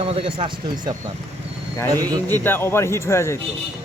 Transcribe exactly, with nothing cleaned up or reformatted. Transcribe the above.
আমাদের কাছে আসতে হয়েছে আপনার? গাড়ির ইঞ্জিনটা ওভার হিট হয়ে যেত।